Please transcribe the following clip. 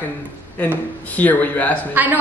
and hear what you asked me. I know.